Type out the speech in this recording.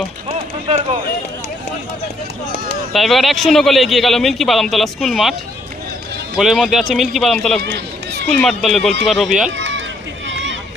Tiebreaker 1-0 গোলে এগিয়ে গেল মিল্কি বাদামতলা স্কুল মাঠ। গোলের মধ্যে আছে মিল্কি বাদামতলা স্কুল মাঠ দলের গোলকিপার রবিয়াল।